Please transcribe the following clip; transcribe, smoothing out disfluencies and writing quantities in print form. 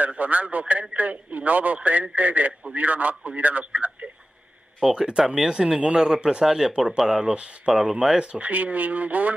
Personal docente y no docente de acudir o no acudir a los planteles. Okay, también sin ninguna represalia para los maestros. Sin ninguna.